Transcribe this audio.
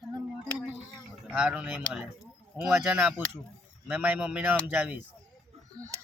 તને મળે ને. સારું, નહીં મળે. હું વચન આપું છું. મેં મારી મમ્મીને સમજાવીશ.